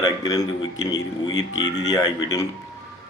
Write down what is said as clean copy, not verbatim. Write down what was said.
அஃதிருந்து உக்கின் உயிர்க்கு இறுதியாய்விடும்.